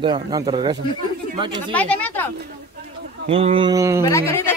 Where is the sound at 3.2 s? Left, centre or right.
Centre.